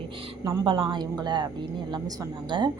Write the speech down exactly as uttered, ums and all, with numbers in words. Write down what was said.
நம்பலாம் இவங்கள அப்படின்னு எல்லாமே சொன்னாங்க.